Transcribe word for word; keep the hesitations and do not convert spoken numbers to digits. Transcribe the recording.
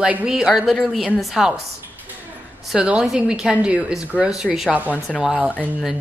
Like, we are literally in this house. So the only thing we can do is grocery shop once in a while and then